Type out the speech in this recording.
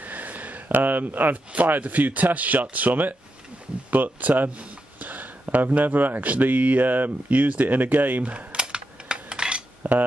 I've fired a few test shots from it, but I've never actually used it in a game.